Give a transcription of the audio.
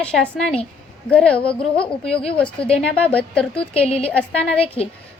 शासनाने घरं व गृह उपयोगी वस्तू देण्याबाबत तरतूद केलेली असताना देखील.